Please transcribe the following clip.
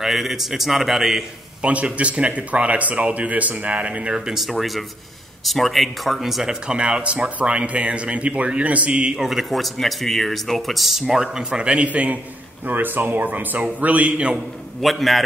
Right? It's not about a bunch of disconnected products that all do this and that. I mean, there have been stories of smart egg cartons that have come out, smart frying pans. I mean, you're going to see over the course of the next few years, they'll put smart in front of anything in order to sell more of them. So really, what matters.